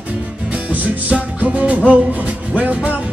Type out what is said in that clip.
Well, since I come on home, well, my